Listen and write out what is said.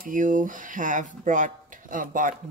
You have bought.